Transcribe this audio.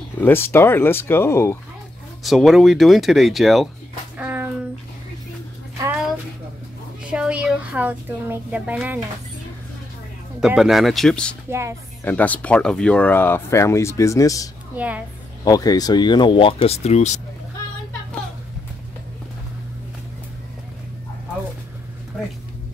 Let's start. Let's go. So what are we doing today, Jel? I'll show you how to make the bananas. The banana chips? Yes. And that's part of your family's business? Yes. Okay, so you're gonna walk us through.